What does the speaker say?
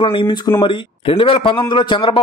నియమించుకుని మరి 2019లో చంద్రబాబు.